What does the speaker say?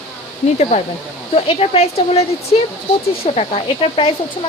নিতে পারবেন। তো এটার প্রাইসটা বলে দিচ্ছি 2500 টাকা। এটার প্রাইস হচ্ছে।